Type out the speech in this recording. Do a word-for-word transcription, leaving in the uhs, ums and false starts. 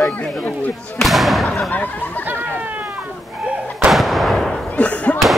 Into the woods.